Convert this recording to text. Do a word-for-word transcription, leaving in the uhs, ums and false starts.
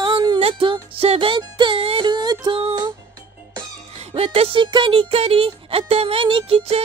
女と喋ってると私カリカリ頭にきちゃ。